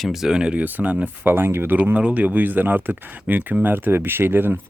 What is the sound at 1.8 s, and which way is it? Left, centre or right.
Speech, right.